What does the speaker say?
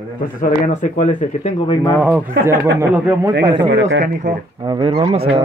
Entonces ahora ya no sé cuál es el que tengo, Beimar. No, pues ya bueno. Yo los veo muy parecidos, canijo. A ver, vamos a